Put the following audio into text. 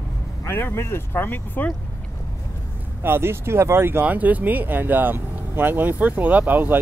I never been to this car meet before. These two have already gone to this meet, and when we first rolled up, I was like,